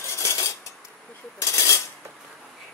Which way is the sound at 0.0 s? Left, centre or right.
Left.